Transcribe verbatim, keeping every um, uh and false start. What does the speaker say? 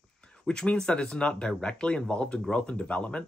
which means that it's not directly involved in growth and development.